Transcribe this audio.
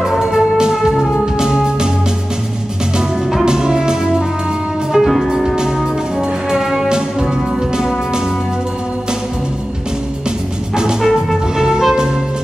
(no speech)